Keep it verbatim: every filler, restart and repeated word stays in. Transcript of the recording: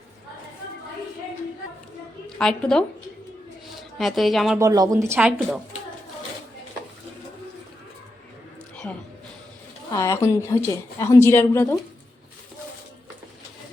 আর একটু দাও। হ্যাঁ, তো এই যে আমার বর লবণ দিচ্ছে, আর একটু দাও। হ্যাঁ, আর এখন হয়েছে, এখন জিরার গুঁড়া দাও।